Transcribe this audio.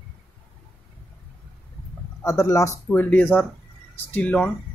Other last two LEDs are still on.